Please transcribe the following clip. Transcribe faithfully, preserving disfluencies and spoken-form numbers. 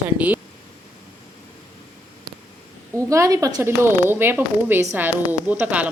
అండి. ఉగాది పచ్చడిలో వేప పువ్వు వేశారు, భూతకాలం.